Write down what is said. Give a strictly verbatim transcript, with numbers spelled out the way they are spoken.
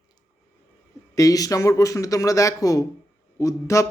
তেইশ নম্বর প্রশ্নটি তোমরা দেখো, উদ্ধব।